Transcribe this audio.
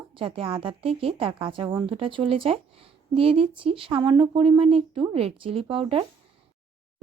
যাতে আদার থেকে তার কাঁচা গন্ধটা চলে যায়। দিয়ে দিচ্ছি সামান্য পরিমাণে একটু red chilli powder.